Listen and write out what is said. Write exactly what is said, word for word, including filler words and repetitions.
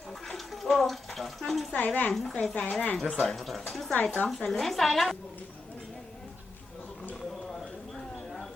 โอ้มันใส่แว่นมันใส่ใส่แว่น ไม่ใส่ครับ มันใส่ต้องใส่เลย ใส่แล้ว。